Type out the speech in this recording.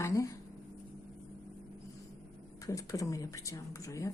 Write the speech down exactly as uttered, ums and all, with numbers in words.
Yani pırpırımı yapacağım buraya.